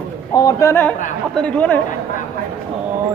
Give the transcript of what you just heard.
អូអត់ទៅណាអត់ទៅនេះខ្លួនទេអូ។